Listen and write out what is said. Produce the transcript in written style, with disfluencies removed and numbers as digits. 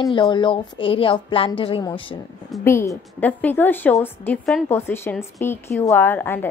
Law of area of planetary motion. B. The figure shows different positions P, Q, R and